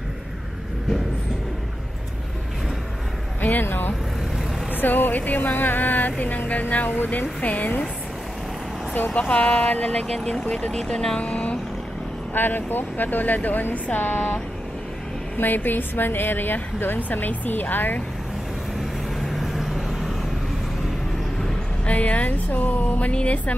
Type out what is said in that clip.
Ayan, no. So, ito yung mga tinanggal na wooden fence. So, baka lalagyan din po ito dito ng arko. Katulad doon sa may phase 1 area, doon sa may CR. Ayan, so malinis na.